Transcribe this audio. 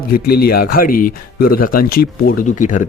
घेतलेली आघाडी विरोधकांची पोटदुखी ठरते.